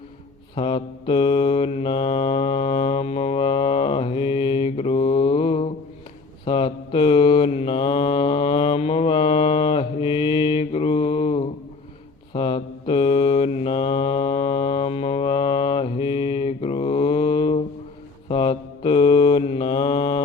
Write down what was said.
Satnam Waheguru, Satnam Waheguru, Satnam Waheguru, Satnam.